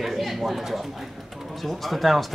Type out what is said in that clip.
In one as well. So what's the downstairs?